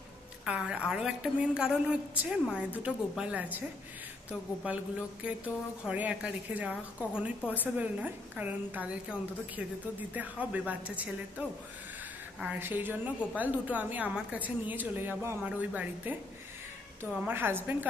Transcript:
আর আরও একটা মেন কারণ হচ্ছে মায়ের দুটো গোপাল আছে, তো গোপালগুলোকে তো ঘরে একা রেখে যাওয়া কখনোই পসিবল নয়, কারণ তাদেরকে অন্তত খেতে তো দিতে হবে, বাচ্চা ছেলে তো। আর সেই জন্য গোপাল দুটো আমি আমার কাছে নিয়ে চলে যাব আমার ওই বাড়িতে। তো আমার হাজব্যান্ড।